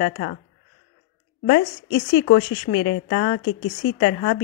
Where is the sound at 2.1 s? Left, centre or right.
Left.